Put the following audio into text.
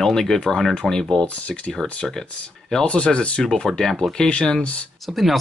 Only good for 120 volts, 60 hertz circuits. It also says it's suitable for damp locations. Something else